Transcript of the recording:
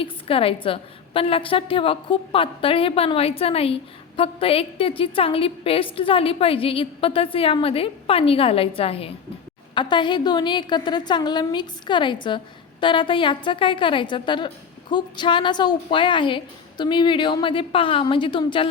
Mix करायचं. पण लक्षात ठेवा, खूप पातळ हे बनवायचं नाही, फक्त एक त्याची चांगली पेस्ट झाली पाहिजे इतपतच यामध्ये पाणी घालायचं आहे. आता हे दोन्ही एकत्र चांगलं मिक्स करायचं. तर आता याचं काय करायचं, तर खूप छान असा उपाय आहे, तुम्ही व्हिडिओमध्ये पहा, म्हणजे तुमच्या.